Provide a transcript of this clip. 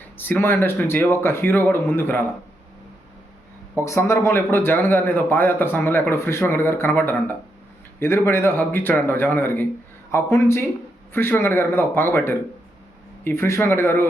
Cinema industry నుంచి ఏ ఒక్క hero కూడా ముందుకు రాలా. ఒక సందర్భంలో ఎప్పుడో జగన్ గారిని ఏదో పాదయాత్ర సమయంలో ఎక్కడో ఫిష్ వెంకట్ గారు కనబడ్డారంట. ఎదురుపడి ఏదో హగ్ ఇచ్చాడంట జగన్ గారికి. అప్పటి నుంచి ఫిష్ వెంకట్ గారి మీద ఒక పగబట్టారు. ఈ ఫిష్ వెంకట్ గారు.